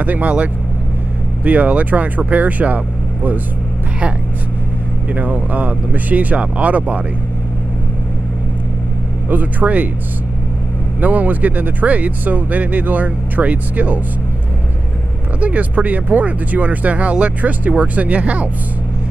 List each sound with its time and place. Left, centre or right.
0.0 s speech: right
5.1 s speech: right
9.3 s speech: right
11.0 s speech: right
15.4 s speech: right